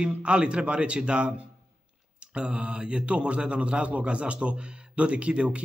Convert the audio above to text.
Ali treba reći da je to možda jedan od razloga zašto Dodik ide u Kinu.